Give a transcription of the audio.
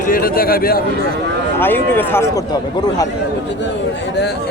এটা দেখাবে। আর ইউটিউবে সার্চ করতে হবে গরুর হাট। এটা।